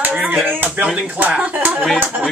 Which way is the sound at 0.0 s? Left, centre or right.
Right.